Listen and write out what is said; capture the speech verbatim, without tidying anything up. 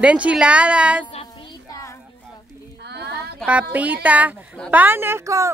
De enchiladas, papita, panes con...